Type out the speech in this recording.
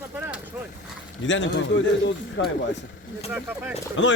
Наперед, що? Іде не Йду, йду, йду, чекай, Вася. Не треба капець. Ану,